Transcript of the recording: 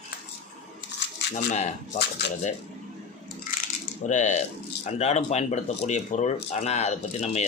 நம்ம பார்க்க போகிறது ஒரு அன்றாடம் பயன்படுத்தக்கூடிய பொருள். ஆனால் அதை பற்றி நம்ம